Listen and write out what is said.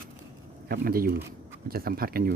ครับมันจะสัมผัสกันอยู่